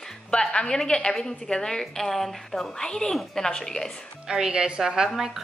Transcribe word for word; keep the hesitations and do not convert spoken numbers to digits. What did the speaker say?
But I'm gonna get everything together and the lighting, then I'll show you guys. Alright, you guys, so I have my